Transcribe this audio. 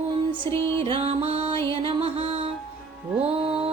శ్రీరామాయ నమః. ఓం.